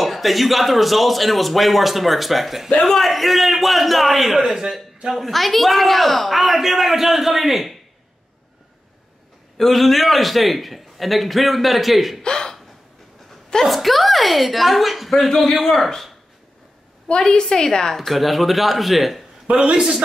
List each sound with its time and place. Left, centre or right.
0.0 s speech: centre
4.4 s a man's voice: right
5.1 s speech: centre
9.6 s speech: centre
12.2 s speech: left
13.7 s speech: centre
17.4 s a woman's voice: left
17.9 s speech: centre
19.5 s a man's voice: right